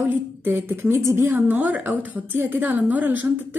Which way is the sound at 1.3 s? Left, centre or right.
Right.